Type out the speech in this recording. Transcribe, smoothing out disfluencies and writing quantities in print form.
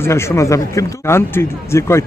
শোনা যাবে। কিন্তু গানটির যে কয়টি